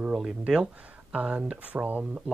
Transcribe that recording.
Rural Evendale, and from